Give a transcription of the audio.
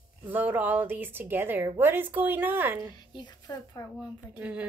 Load all of these together. What is going on? You could put part 1, part 2,